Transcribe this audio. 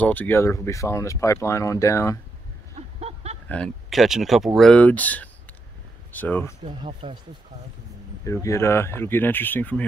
Altogether, we'll be following this pipeline on down and catching a couple roads. So How fast those clouds are moving. it'll get interesting from here.